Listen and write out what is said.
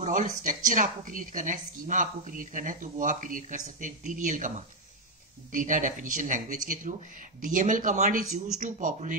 Overall structure आपको create करना है, स्कीमा आपको क्रिएट करना है, तो वो आप क्रिएट कर सकते हैं DDL command, data definition language के through. DML command is used to populate।